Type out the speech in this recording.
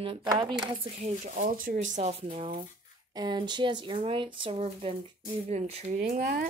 Babby has the cage all to herself now, and she has ear mites, so we've been treating that.